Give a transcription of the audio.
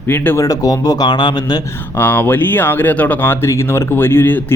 വീണ്ടും ഇവരുടെ കോംബോ കാണാമെന്ന് വലിയ ആഗ്രഹത്തോടെ കാത്തിരിക്കുന്നവർക്ക് വലിയൊരു